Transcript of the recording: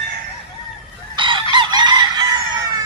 (no speech)